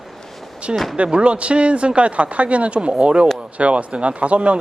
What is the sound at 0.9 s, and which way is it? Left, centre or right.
Speech, right.